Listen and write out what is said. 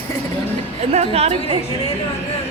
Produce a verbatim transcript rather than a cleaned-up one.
എന്നാ കാറി.